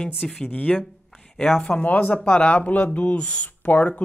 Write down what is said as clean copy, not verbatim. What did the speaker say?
Gente se feria. É a famosa parábola dos porcos.